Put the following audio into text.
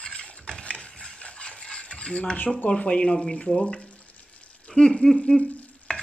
Ma so call for you know min to.